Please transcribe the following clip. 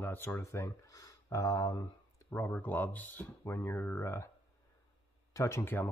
That sort of thing. Rubber gloves when you're touching chemicals.